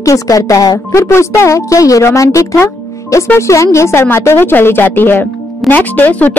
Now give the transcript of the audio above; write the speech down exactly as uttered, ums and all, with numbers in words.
किस करता है। फिर पूछता है, क्या ये रोमांटिक था? इस पर शियांगी शर्माते हुए चली जाती है। नेक्स्ट डे सुटे।